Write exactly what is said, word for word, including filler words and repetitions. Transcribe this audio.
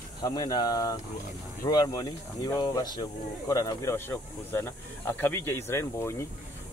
Hamwe na Blue Harmony nibo bashoboye gukorana kugira bashobore kuzana akabirya Israel Mbonyi.